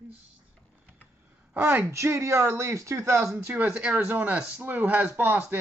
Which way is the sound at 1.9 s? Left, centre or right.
Right.